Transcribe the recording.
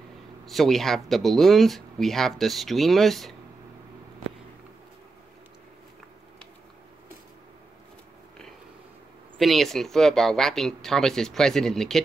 So we have the balloons, we have the streamers. Phineas and Ferb are wrapping Thomas's present in the kitchen.